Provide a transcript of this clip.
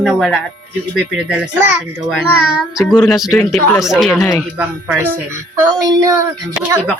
Nawala at yung iba pinadala sa akin gawa ng Siguro nasa 20 plus iyan, hay. Ibang parcel. Iba.